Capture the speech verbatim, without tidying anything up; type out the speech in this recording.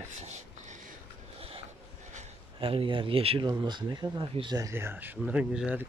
Her yer yeşil olması ne kadar güzel ya. Şunların güzellik.